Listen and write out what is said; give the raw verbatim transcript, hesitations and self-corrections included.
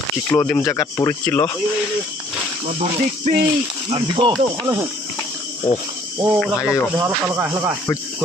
Kiklo dim jagat purichilo. Oh. Oh, ayo. Halaka halaka.